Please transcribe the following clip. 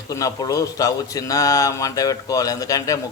చేసుకున్నప్పుడు స్టవ్ చిన్న మంట పెట్టుకోవాలి, ఎందుకంటే.